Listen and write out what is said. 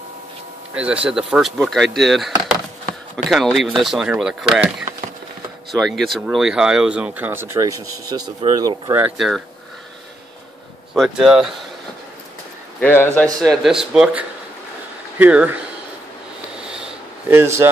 As I said, the first book I did, I'm kind of leaving this on here with a crack so I can get some really high ozone concentrations. It's just a very little crack there. But yeah, as I said, this book here is